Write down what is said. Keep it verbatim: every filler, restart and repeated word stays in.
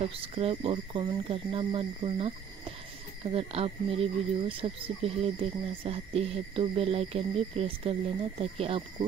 Subscribe और comment करना मत भूलना। अगर आप मेरी वीडियो सबसे पहले देखना चाहते हैं तो बेल आइकन भी प्रेस कर लेना ताकि आपको।